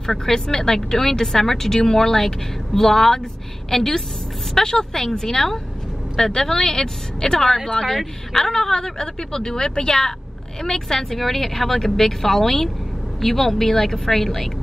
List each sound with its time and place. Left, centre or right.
0.0 s a woman's voice: centre